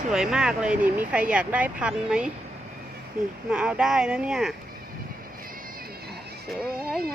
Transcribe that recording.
สวยมากเลยนี่ มีใครอยากได้พันธุ์ไหม นี่มาเอาได้นะเนี่ย สวยง